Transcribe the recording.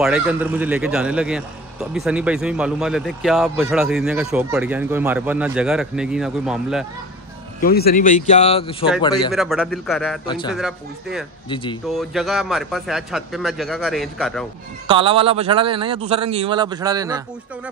बाड़े के अंदर मुझे लेके जाने लगे हैं। तो अभी सनी भाई से भी मालूमात लेते हैं क्या बछड़ा खरीदने का शौक पड़ गया इनको। हमारे पास ना जगह रखने की ना कोई मामला है। क्यों जी सनी भाई, क्या शौक पड़ गया? मेरा बड़ा दिल कर रहा है, तो इनसे जरा पूछते हैं। जी जी। तो जगह हमारे पास है, छत पे मैं जगह का अरेंज कर रहा हूँ। काला वाला बछड़ा लेना है या दूसरा रंगीन वाला बछड़ा लेना है? पूछता हूँ ना।